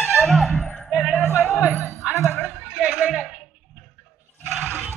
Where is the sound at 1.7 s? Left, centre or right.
Left.